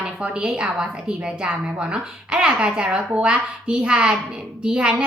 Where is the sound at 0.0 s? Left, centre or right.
Centre.